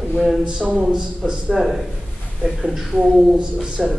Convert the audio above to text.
When someone's aesthetic that controls a set of